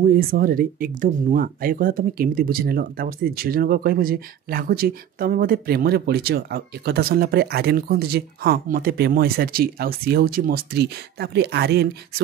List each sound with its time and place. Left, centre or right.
0.0 s speech: right